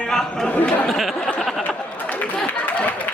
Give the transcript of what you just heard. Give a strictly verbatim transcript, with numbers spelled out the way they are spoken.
ครับ